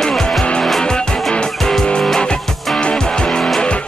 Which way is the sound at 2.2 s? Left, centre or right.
Left.